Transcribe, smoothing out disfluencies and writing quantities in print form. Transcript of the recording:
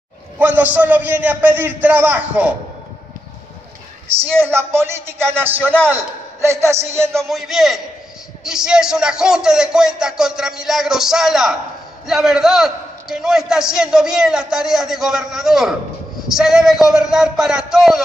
Cuando solo viene a pedir trabajo. Si es la política nacional, la está siguiendo muy bien. Y si es un ajuste de cuentas contra Milagro Sala, la verdad que no está haciendo bien las tareas de gobernador. Se debe gobernar para todos.